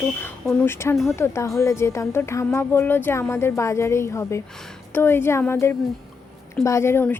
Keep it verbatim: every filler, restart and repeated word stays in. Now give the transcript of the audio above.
অনুষ্ঠান হতো তাহলে যেতাম। তো ঠাম্মা বললো যে আমাদের বাজারেই হবে। তো এই যে আমাদের বাজারে অনুষ্ঠান।